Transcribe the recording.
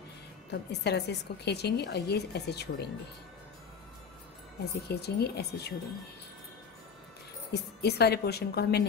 तो अब इस तरह से इसको खींचेंगे और ये ऐसे छोड़ेंगे, ऐसे खींचेंगे, ऐसे छोड़ेंगे। इस वाले पोर्शन को हमें।